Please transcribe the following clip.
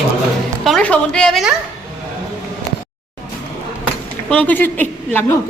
তোমরা সমুদ্রে যাবে না? কোনো কিছু লাগলো।